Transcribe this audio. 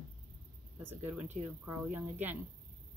That's a good one too. Carl Jung again.